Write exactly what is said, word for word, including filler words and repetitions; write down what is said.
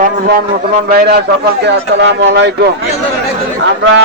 মুসলমান ভাইরা, সকলকে আসসালামু আলাইকুম। আমরা।